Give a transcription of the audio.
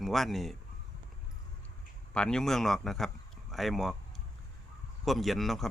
เมื่อวานนี้ ปานอยู่เมืองนอกนะครับ ไอหมอก ความเย็นเนาะครับ